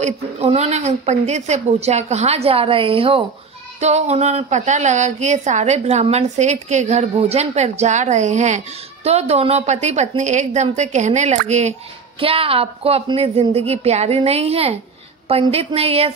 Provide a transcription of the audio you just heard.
उन्होंने पंडित से पूछा, कहाँ जा रहे हो? तो उन्होंने पता लगा कि ये सारे ब्राह्मण सेठ के घर भोजन पर जा रहे हैं। तो दोनों पति पत्नी एकदम से कहने लगे, क्या आपको अपनी जिंदगी प्यारी नहीं है? पंडित ने यह